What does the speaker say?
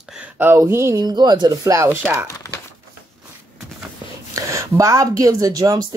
Oh, he ain't even going to the flower shop. Bob gives a drumstick.